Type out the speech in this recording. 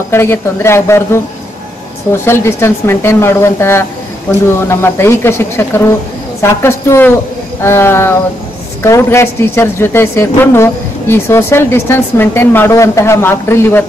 ಮಕ್ಕಳಿಗೆ ತೊಂದರೆ ಆಗಬಾರ್ದು, social distance maintain ಮಾಡುವಂತಹ ಒಂದು ನಮ್ಮ ದೈಹಿಕ ಶಿಕ್ಷಕರು ಸಾಕಷ್ಟು scout guides teachers ಜೊತೆ ಸೇರಿಕೊಂಡು ಈ social distance maintain ಮಾಡುವಂತಹ ಮಾಕ್ ಡ್ರಿಲ್ ಇವತ್ತು.